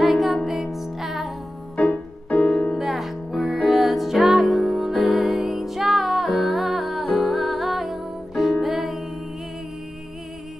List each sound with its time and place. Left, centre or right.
0.0 s music: centre
1.8 s music: left
2.8 s music: centre